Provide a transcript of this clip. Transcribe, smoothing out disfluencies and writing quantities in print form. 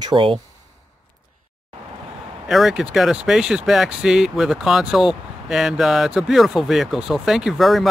Control. Eric, it's got a spacious back seat with a console, and it's a beautiful vehicle. So thank you very much.